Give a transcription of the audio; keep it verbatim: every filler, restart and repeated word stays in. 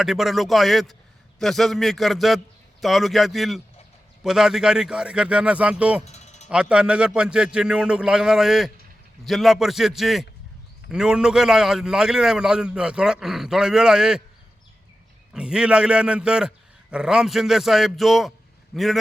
पाठीबर लोक आहेत. तसंच मी कर्जत तालुक्यातील पदाधिकारी, कार्यकर्त्यांना सांगतो, आता नगरपंचायतची निवडणूक लागणार आहे, जिल्हा परिषदची निवडणूक ला लागली नाही, अजून थोडा थोडा वेळ आहे. ही लागल्यानंतर राम शिंदे साहेब जो निर्णय.